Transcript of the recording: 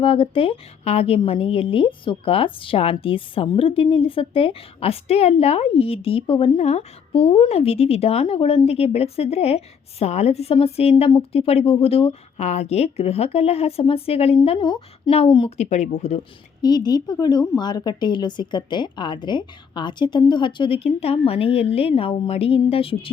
ಆಗುತ್ತೆ. ಹಾಗೆ ಮನೆಯಲ್ಲಿ ಸುಖ, ಶಾಂತಿ, ಸಮೃದ್ಧಿ ನಿಲ್ಲಿಸುತ್ತೆ. ಅಷ್ಟೇ ಅಲ್ಲ, ಈ ದೀಪವನ್ನು ಪೂರ್ಣ ವಿಧಿವಿಧಾನಗಳೊಂದಿಗೆ ಬೆಳಗಿಸಿದ್ರೆ ಸಾಲದ ಸಮಸ್ಯೆಯಿಂದ ಮುಕ್ತಿ ಪಡಿಬಹುದು. ಹಾಗೆ ಗೃಹ ಕಲಹ ಸಮಸ್ಯೆಗಳಿಂದನೂ ನಾವು ಮುಕ್ತಿ ಪಡಿಬಹುದು. ಈ ದೀಪಗಳು ಮಾರುಕಟ್ಟೆಯಲ್ಲೂ ಸಿಕ್ಕತ್ತೆ. ಆದರೆ ಆಚೆ ತಂದು ಹಚ್ಚೋದಕ್ಕಿಂತ ಮನೆಯಲ್ಲೇ ನಾವು ಮಡಿಯಿಂದ ಶುಚಿ.